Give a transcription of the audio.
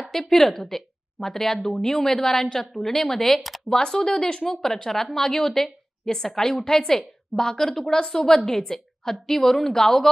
ते फिरत होते. मात्र या दोन्ही उमेदवारांच्या तुलनेमध्ये वासुदेव देशमुख प्रचारात मागे होते. ते सकाळी उठायचे, भाकर तुकडा सोबत घ्यायचे, हत्तीवरून गावोगाव.